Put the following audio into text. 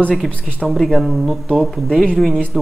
Duas equipes que estão brigando no topo desde o início do